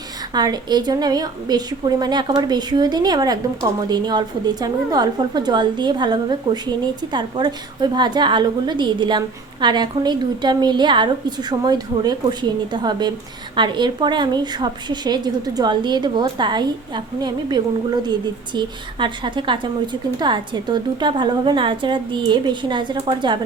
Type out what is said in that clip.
আর এই জন্য আমি বেশি পরিমাণে, একেবারে বেশিও দিইনি, আবার একদম কমও দিইনি, অল্প দিয়েছি। আমি কিন্তু অল্প অল্প জল দিয়ে ভালোভাবে কষিয়ে নিয়েছি। তারপর ওই ভাজা আলুগুলো দিয়ে দিলাম। আর এখন এই দুইটা মিলে আরও কিছু সময় ধরে কষিয়ে নিতে হবে। আর এরপরে আমি সবশেষে যেহেতু জল দিয়ে দেবো, তাই এখনই আমি বেগুনগুলো দিয়ে দিচ্ছি, আর সাথে কাঁচামরিচও কিন্তু আছে। তো দুটা ভালোভাবে নাড়াচাড়া দিয়ে, বেশি নাড়াচাড়া করা যাবে।